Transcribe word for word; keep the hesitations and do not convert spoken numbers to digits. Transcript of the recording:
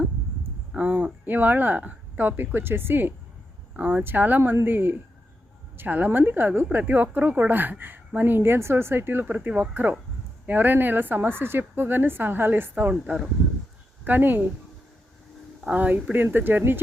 ఆ, ఇవాళ టాపిక్ వచ్చేసి ఆ, చాలామంది చాలామంది కాదు, ప్రతి ఒక్కరూ కూడా మన ఇండియన్ సొసైటీలో ప్రతి ఒక్కరూ ఎవరైనా ఇలా సమస్య చెప్పుకోగానే సలహాలు ఇస్తూ ఉంటారు. కానీ ఆ, ఇప్పుడు ఇంత జర్నీ.